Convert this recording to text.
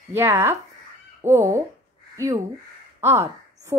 F O U R.